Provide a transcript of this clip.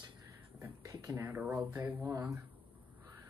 I've been picking at her all day long.